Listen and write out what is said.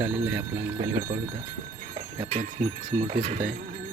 आलेलं आहे आपला बैलगाडा पाहू शकता, ते आपल्या समोर दिसत आहे.